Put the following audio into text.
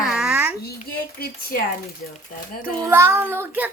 이게 끝이 아니죠. 따다단. 돌아온 로켓.